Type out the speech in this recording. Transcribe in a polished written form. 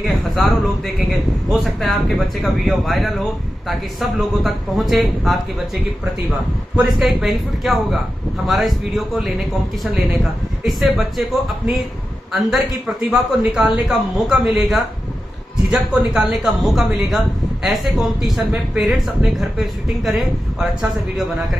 हजारों लोग देखेंगे। हो सकता है आपके बच्चे का वीडियो वायरल हो ताकि सब लोगों तक पहुंचे आपके बच्चे की प्रतिभा। और इसका एक बेनिफिट क्या होगा हमारा इस वीडियो को लेने, कंपटीशन लेने का, इससे बच्चे को अपनी अंदर की प्रतिभा को निकालने का मौका मिलेगा, झिझक को निकालने का मौका मिलेगा। ऐसे कंपटीशन में पेरेंट्स अपने घर पे शूटिंग करें और अच्छा सा वीडियो बनाकर।